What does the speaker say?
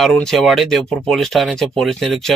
Arun शेवाडे, Deopur police ठाण्याचे police निरीक्षक.